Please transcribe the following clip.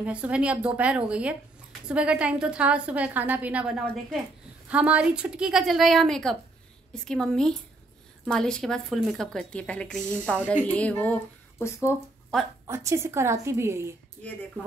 है सुबह नहीं, अब दोपहर हो गई है, सुबह का टाइम तो था, सुबह खाना पीना बना। और देख रहे हैं हमारी छुटकी का चल रहा है यहाँ मेकअप। इसकी मम्मी मालिश के बाद फुल मेकअप करती है, पहले क्रीम पाउडर ये वो उसको, और अच्छे से कराती भी है ये। ये देखो।